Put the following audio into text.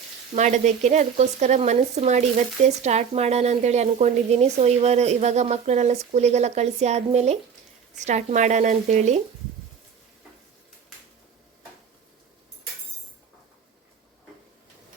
ಮಾಡೋದಕ್ಕೆ. ಅದಕ್ಕೋಸ್ಕರ ಮನಸ್ಸು ಮಾಡಿ ಇವತ್ತೇ ಸ್ಟಾರ್ಟ್ ಮಾಡೋಣ ಅಂತೇಳಿ ಅಂದ್ಕೊಂಡಿದ್ದೀನಿ. ಸೊ ಇವಾಗ ಮಕ್ಕಳನ್ನೆಲ್ಲ ಸ್ಕೂಲಿಗೆಲ್ಲ ಕಳಿಸಿ ಆದಮೇಲೆ ಸ್ಟಾರ್ಟ್ ಮಾಡೋಣ ಅಂತೇಳಿ.